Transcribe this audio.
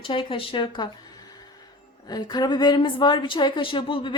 Çay kaşığı karabiberimiz var. Bir çay kaşığı pul biber.